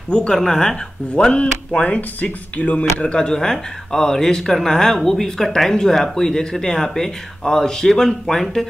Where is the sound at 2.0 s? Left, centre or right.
Left.